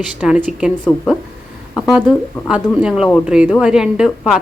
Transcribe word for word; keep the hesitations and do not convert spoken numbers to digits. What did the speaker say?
ഇഷ്ടമാണ് chicken soup. അപ്പോൾ അത് അതും ഞങ്ങൾ ഓർഡർ ചെയ്തു. അത് രണ്ട്.